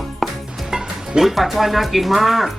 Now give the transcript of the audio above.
อุ้ยปลาช่อนน่ากินมาก